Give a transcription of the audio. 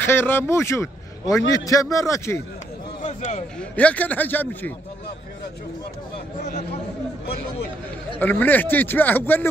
خير راه موجود، وين الثمن راه كاين. ياك الحاج عمتي المليح تيتباع هو.